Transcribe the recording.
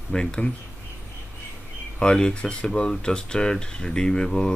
Bankun. Highly accessible, trusted, redeemable.